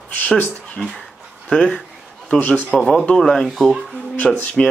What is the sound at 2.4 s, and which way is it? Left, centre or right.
Speech, left.